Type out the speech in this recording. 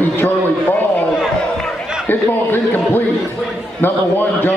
Charlie Ball. It falls incomplete. Number 1, John.